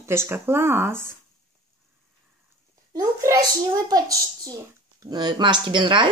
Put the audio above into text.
Тышка, класс. Ну, красивый почти. Маш, тебе нравится?